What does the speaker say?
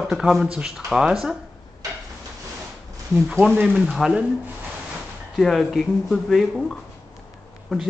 Auf der Kamenzer Straße, in den vornehmen Hallen der Gegenbewegung. Und hier.